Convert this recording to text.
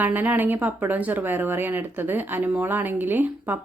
കണ്ണനാണെങ്കിൽ പപ്പടവും ചെറുപയർ കറിയാണ് എടുത്തത്. അനുമോളാണെങ്കിൽ.